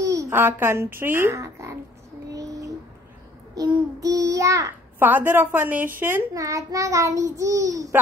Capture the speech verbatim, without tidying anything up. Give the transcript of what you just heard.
Our country. Our country. India. Father of our nation. Mahatma Gandhi ji.